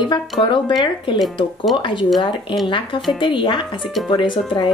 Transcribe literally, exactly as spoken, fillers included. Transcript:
Ava Cuddle Bear, que le tocó ayudar en la cafetería, así que por eso trae.